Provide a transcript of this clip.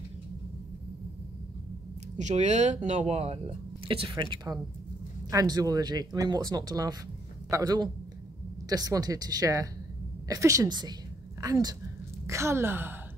Joyeux Noël. It's a French pun. And zoology. I mean, what's not to love? That was all. Just wanted to share efficiency and colour.